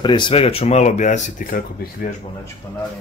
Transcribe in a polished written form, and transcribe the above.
Prije svega ću malo objasniti kako bih vježbao, znači ponavljanje.